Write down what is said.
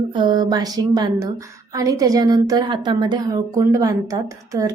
बाशिंग बांधणं आणि त्याच्यानंतर हातामध्ये हळकुंड बांधतात. तर.